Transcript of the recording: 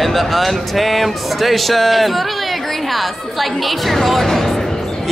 In the Untamed Station. It's literally a greenhouse. It's like nature roller coaster.